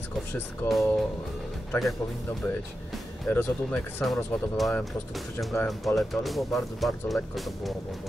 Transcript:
Wszystko tak, jak powinno być. Rozładunek sam rozładowywałem, po prostu przeciągałem paletę, ale było bardzo, bardzo lekko to było, bo